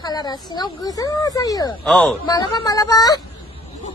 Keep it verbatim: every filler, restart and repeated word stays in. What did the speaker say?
खालारा सिङाव गोजा जायो। औ। मालाबा मालाबा।